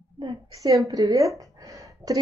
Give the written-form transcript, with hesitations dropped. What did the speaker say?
Всем привет!